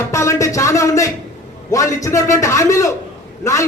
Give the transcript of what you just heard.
చెప్పాలంటే చాలా ఉన్నాయి. వాళ్ళు ఇచ్చినటువంటి హామీలు 4.